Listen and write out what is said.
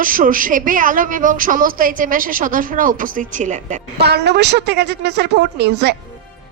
সেবে আলম এবং সমস্ত HMS এর সদস্যরা উপস্থিত ছিলেন। পাণ্ডবেশ্বর থেকে অজিত মিশ্রের রিপোর্ট, নিউজে।